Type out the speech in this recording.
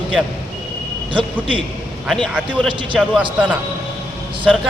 तालुक्यात ढगफुटी आणि अतिवृष्टी चालू असताना सरकार.